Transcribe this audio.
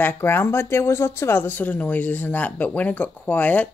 Background, but there was lots of other sort of noises and that. But when it got quiet,